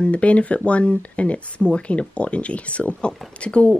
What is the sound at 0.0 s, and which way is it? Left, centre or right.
Speech, left.